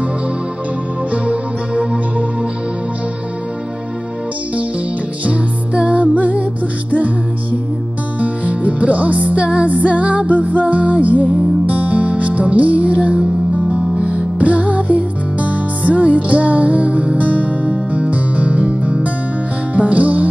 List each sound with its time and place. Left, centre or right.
1.1 s music: right
5.2 s music: right
8.2 s music: right
19.7 s music: right